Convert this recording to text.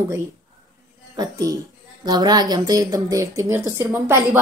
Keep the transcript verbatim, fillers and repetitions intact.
गई, कत्ती घबरा गया। हम तो एकदम देखते, मेरे तो सिर में पहली बार।